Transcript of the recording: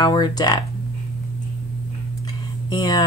Our debt. And